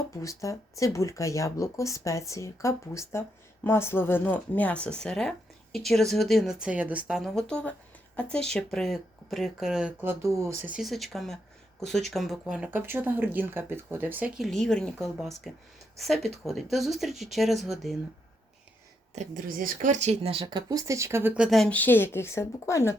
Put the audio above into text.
Капуста, цибулька, яблуко, спеції, капуста, масло, вино, м'ясо сире. І через годину це я достану готове, а це ще прикладу сосісочками, кусочком буквально, копчена грудинка підходить, всякі ліверні колбаски. Все підходить. До зустрічі через годину. Так, друзі, шкварчить наша капусточка, викладаємо ще якихось буквально.